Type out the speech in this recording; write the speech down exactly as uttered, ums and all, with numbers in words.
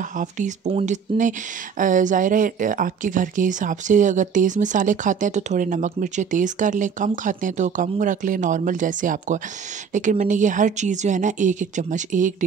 Half tea spoon जितने ज़ाहिर है आपके घर के हिसाब से, अगर तेज़ मसाले खाते हैं तो थोड़े नमक मिर्चें तेज़ कर लें, कम खाते हैं तो कम रख लें, नॉर्मल जैसे आपको। लेकिन मैंने ये हर चीज़ जो है ना एक एक चम्मच, एक।